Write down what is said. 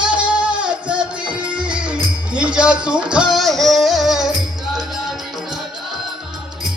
निज सुख हे.